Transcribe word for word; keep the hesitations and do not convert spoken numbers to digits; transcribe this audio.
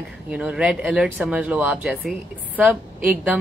you know red alert समझ लो आप, जैसे सब एकदम।